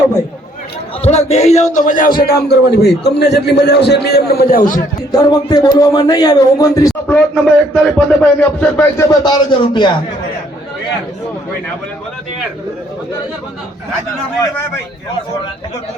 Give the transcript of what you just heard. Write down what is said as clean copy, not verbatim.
ભાઈ, થોડાક બેહી જાવ તો મજા આવશે કામ કરવાની. ભાઈ, તમને જેટલી મજા આવશે એટલી એમને મજા આવશે. દર વખતે બોલવામાં નહીં આવે. 29. પ્લોટ નંબર 41 15 ભાઈ, એની અપસેટ પ્રાઇસ છે ભાઈ 12,000 રૂપિયા.